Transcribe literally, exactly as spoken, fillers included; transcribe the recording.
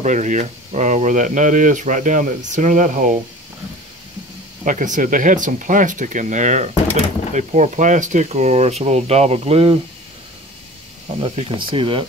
Carburetor here, uh, where that nut is, right down the center of that hole. Like I said, they had some plastic in there. They, they pour plastic or it's a little daub of glue. I don't know if you can see that.